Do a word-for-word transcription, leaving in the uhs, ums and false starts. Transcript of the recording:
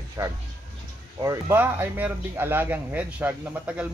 Hedgehog. Or iba ay meron ding alagang hedgehog na matagal.